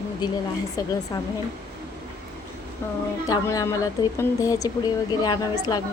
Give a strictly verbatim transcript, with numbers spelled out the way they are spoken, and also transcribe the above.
दिलेलं आहे सगळं सामान. त्यामुळे आम्हाला तरी पण दह्याचे पुडे वगैरे आणावेच लागणार.